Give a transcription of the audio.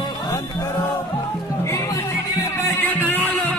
बंद करो। यूनिवर्सिटी में बैठे दलालों।